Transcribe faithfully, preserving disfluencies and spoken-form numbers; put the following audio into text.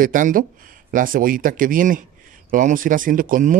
Petando la cebollita que viene. Lo vamos a ir haciendo con